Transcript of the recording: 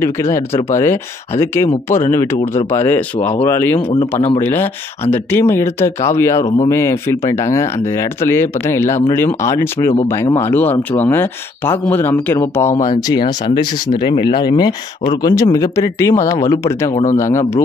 Wicket தான் எடுத்திருப்பாரு. அதுக்கே 30 run விட்டு கொடுத்துருப்பாரு. ஸோ அவராலையும் ஒன்றும் பண்ண முடியல. அந்த டீமை எடுத்த காவியா ரொம்பவுமே ஃபீல் பண்ணிட்டாங்க. அந்த இடத்துலயே பார்த்தீங்கன்னா எல்லா முன்னாடியும் ஆடியன்ஸ் முன்னாடி ரொம்ப பயங்கரமாக அழுவ ஆரம்பிச்சிருவாங்க. பார்க்கும்போது நமக்கே ரொம்ப பாவமாக இருந்துச்சு. ஏன்னா சன்ரைசர்ஸ் இந்த டைம் எல்லாரையுமே ஒரு கொஞ்சம் மிகப்பெரிய டீமாக தான் வலுப்படுத்தி தான் கொண்டு வந்தாங்க. ப்ரூ.